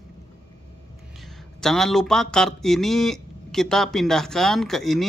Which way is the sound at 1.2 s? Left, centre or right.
Centre.